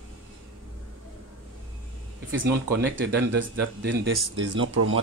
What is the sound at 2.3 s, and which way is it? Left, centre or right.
Speech, right.